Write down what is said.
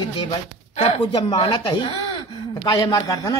दे भाई, सब कुछ जब मानत ही तो का ये हमार गर्दन।